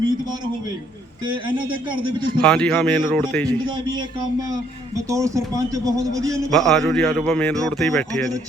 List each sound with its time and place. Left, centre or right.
1.2 s speech: centre
2.4 s a man's voice: centre
3.7 s speech: centre
6.5 s a man's voice: centre